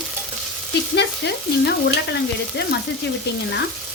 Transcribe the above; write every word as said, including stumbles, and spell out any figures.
திக்னஸ்க்கு நீங்கள் உருளைக்கிழங்கு எடுத்து மசிச்சு விட்டிங்கன்னா.